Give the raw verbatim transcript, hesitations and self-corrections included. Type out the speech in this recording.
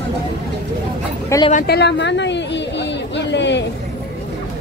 Que levante la mano y, y, y, y le...